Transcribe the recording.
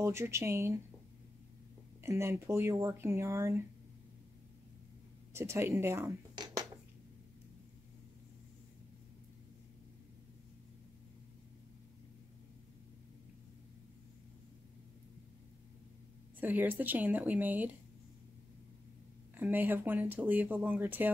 Hold your chain and then pull your working yarn to tighten down. So here's the chain that we made. I may have wanted to leave a longer tail.